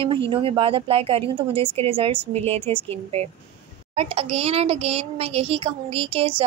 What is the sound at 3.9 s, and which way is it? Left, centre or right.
A woman's voice, right.